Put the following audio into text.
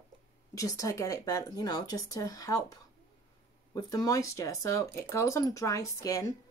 just to get it better, you know, just to help with the moisture. So it goes on the dry skin.